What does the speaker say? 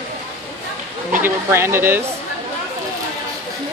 Let me get what brand it is.